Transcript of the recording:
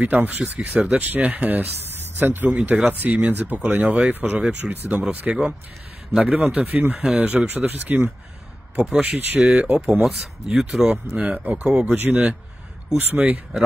Witam wszystkich serdecznie z Centrum Integracji Międzypokoleniowej w Chorzowie przy ulicy Dąbrowskiego. Nagrywam ten film, żeby przede wszystkim poprosić o pomoc. Jutro około godziny 8.